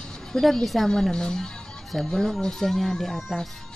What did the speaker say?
Sudah bisa menenun sebelum usianya di atas.